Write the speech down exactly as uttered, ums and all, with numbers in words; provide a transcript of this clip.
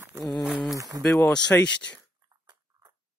Było sześć.